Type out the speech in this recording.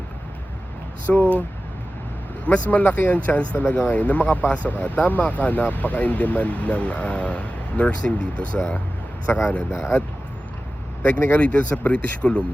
So, mas malaki ang chance talaga ngayon na makapasok ka. Tama ka, napaka-in demand ng nursing dito sa Canada. At technically dito sa British Columbia.